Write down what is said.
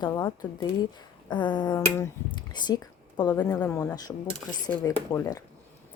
Дала туди сік половини лимона, щоб був красивий колір.